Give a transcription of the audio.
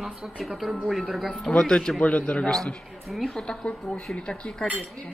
У нас вот те, которые более дорогостоящие. Вот эти более дорогостоящие. Да. У них вот такой профиль и такие каретки.